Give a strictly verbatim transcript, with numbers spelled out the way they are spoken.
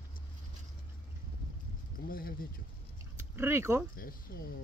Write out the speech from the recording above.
¿Cómo es el dicho? Rico. Eso.